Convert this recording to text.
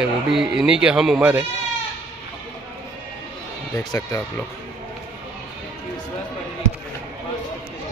वो भी इन्हीं के हम उम्र है, देख सकते हो आप लोग।